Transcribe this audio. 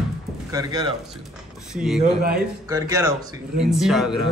कर क्या रहा ऑक्सी? See here guys. कर क्या रहा ऑक्सी? इंस्टाग्राम।